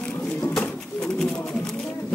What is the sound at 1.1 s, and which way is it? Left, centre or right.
Pigeon, centre.